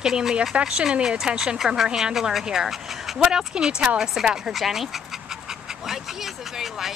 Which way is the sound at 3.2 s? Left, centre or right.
Right.